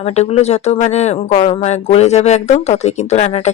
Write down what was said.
টমেটোগুলো যত মানে গরম মানে গলে যাবে একদম, ততই কিন্তু রান্নাটা।